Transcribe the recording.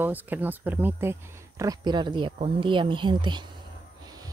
Que nos permite respirar día con día, mi gente.